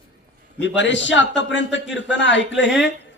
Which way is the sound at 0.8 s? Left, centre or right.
Left.